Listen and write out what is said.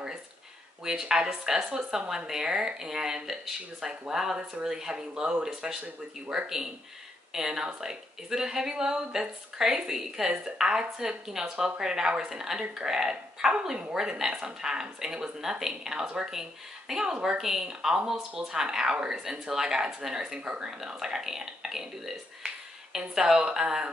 Which I discussed with someone there, and she was like, wow, that's a really heavy load, especially with you working. And I was like, is it a heavy load? That's crazy, because I took, you know, 12 credit hours in undergrad, probably more than that sometimes, and it was nothing. And I was working, I think I was working almost full-time hours until I got into the nursing program. Then I was like, I can't do this. And so